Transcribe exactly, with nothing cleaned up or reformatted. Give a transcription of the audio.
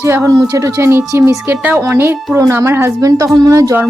এখন মুছে টুছে নিচ্ছি। মিসকেটটা অনেক পুরনো, আমার হাজবেন্ড তখন মনে হয় জন্ম।